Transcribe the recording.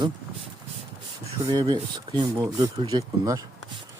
Şuraya bir sıkayım, bu dökülecek bunlar.